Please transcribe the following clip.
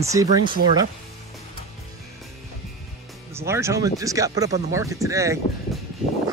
Sebring, Florida. This large home that just got put up on the market today.